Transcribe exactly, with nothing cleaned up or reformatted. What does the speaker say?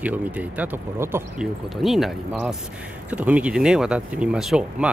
を見ていたところということになります。ちょっと踏切ね、渡ってみましょう。まあ。